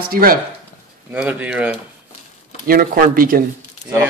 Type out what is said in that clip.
D-Rev. Another D-Rev. Unicorn Beacon. Yeah.